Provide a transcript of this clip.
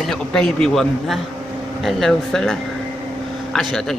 A little baby one there. Hello, fella. Actually, I don't